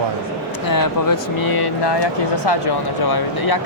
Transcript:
Powiedz mi, na jakiej zasadzie one działają? Jak